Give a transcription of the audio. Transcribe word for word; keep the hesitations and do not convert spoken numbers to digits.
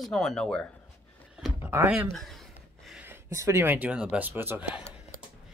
Is going nowhere. I am... This video ain't doing the best, but it's okay.